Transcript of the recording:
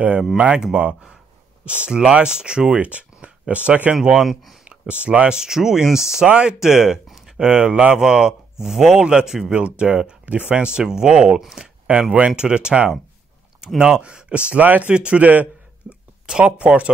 magma, sliced through it. A second one sliced through inside the lava wall that we built there, defensive wall, and went to the town. Now, slightly to the top part.